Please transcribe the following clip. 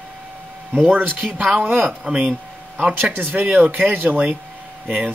More just keep piling up. I mean, I'll check this video occasionally, and